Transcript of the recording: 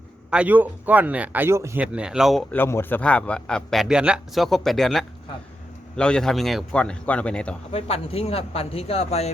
อายุก้อนเนี่ยอายุเห็ดเนี่ยเราหมดสภาพว่า8 เดือนแล้วซัวครบ8 เดือนแล้ว ครับ เราจะทำยังไงกับก้อนเนี่ยก้อนเอาไปไหนต่อ เอาไปปั่นทิ้งครับ ปั่นทิ้งก็เอาไป